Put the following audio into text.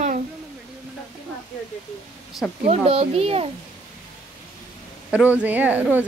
सबकी वो डॉगी है। रोजे है, रोजे।